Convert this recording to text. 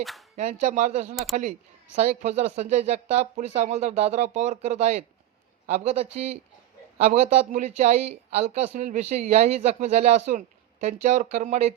यांच्या मार्गदर्शनाखाली सहाय्यक फौजदार संजय जगताप, पोलीस अंमलदार दादाराव पवार करत आहेत. अपघातात मुलीची आई अलका सुनील भिसे याही जखमी झाल्या असून त्यांच्यावर करमाड.